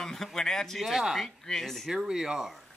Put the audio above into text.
Wenatchee to Crete, Greece. And here we are.